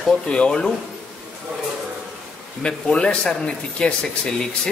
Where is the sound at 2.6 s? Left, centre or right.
Centre.